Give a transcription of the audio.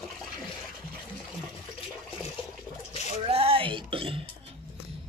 Alright.